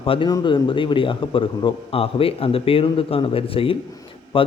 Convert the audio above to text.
11 என்பதை விடையாக பெறுகின்றோம். ஆகவே அந்த பேருந்துக்கான வரிசையில்